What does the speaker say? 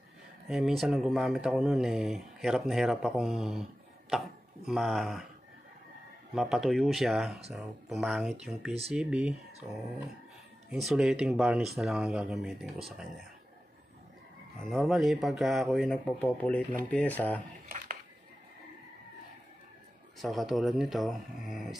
Eh, minsan nung gumamit ako noon eh, hirap na hirap akong mapatuyo siya. So, pumangit yung PCB. So, insulating varnish na lang ang gagamitin ko sa kanya. Normally, pagka ako yung nagpo-populate ng pyesa, so katulad nito,